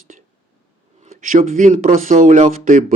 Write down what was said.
Щоб він прославляв тебе.